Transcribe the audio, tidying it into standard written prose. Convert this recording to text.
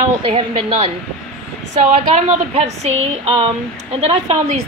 They haven't been done. So I got another Pepsi, and then I found these.